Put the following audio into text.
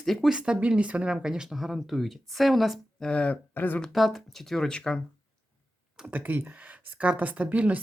Якусь стабільність вони нам, звісно, гарантують. Це у нас результат, четвірочка, такий карта стабільності.